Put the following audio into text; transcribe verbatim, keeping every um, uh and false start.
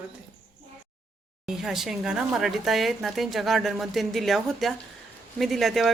ह्या शेंगा ना मराठी ताई आहेत ना, त्यांच्या गार्डनमध्ये त्यांनी दिल्या होत्या. मी दिल्या तेव्हा.